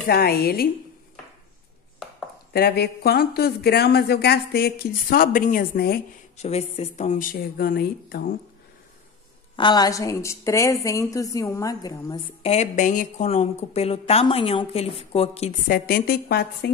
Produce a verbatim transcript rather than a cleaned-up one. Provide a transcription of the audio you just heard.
Usar ele para ver quantos gramas eu gastei aqui de sobrinhas, né? Deixa eu ver se vocês estão enxergando aí, então. Olha lá, gente, trezentos e uma gramas. É bem econômico pelo tamanhão que ele ficou aqui de setenta e quatro centímetros.